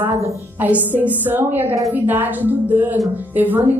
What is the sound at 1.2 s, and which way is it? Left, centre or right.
A woman's voice, right.